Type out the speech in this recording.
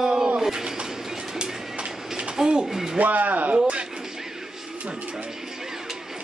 Ooh, wow.